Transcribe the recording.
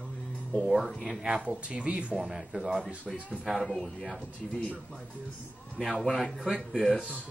or in Apple TV format, because obviously it's compatible with the Apple TV. Now when I click this,